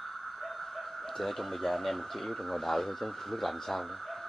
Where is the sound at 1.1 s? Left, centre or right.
Centre.